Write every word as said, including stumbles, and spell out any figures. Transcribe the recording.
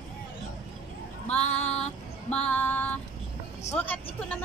Ma, ma, oh, at ito naman.